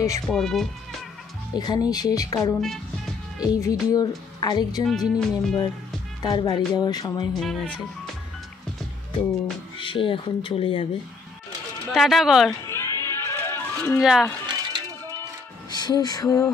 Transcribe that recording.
শেষ পর্ব এখানেই শেষ, কারণ এই ভিডিওর আরেকজন যিনি মেম্বার তার বাড়ি যাওয়ার সময় হয়ে গেছে, তো সে এখন চলে যাবে। টাটা কর, যা। শেষ হয়েও।